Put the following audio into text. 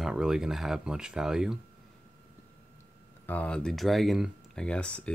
Not really going to have much value. The dragon, I guess,